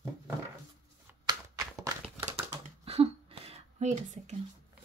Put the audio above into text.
Wait a second.